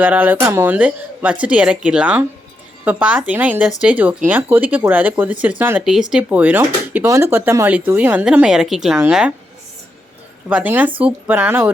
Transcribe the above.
வர அளவுக்கு நம்ம வந்து வச்சுட்டு இறக்கிடலாம். இப்போ பார்த்தீங்கன்னா இந்த ஸ்டேஜ் ஓகேங்க. கொதிக்கக்கூடாது, கொதிச்சிருச்சுன்னா அந்த டேஸ்ட்டே போயிடும். இப்போ வந்து கொத்தமல்லி தூவி வந்து நம்ம இறக்கிக்கலாங்க. இப்போ பார்த்தீங்கன்னா சூப்பரான ஒரு